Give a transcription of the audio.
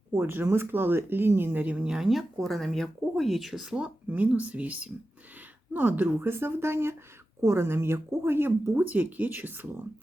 Отже, ми склали лінійне рівняння, коренем якого є число мінус 8. Ну а друге завдання, коренем якого є будь-яке число.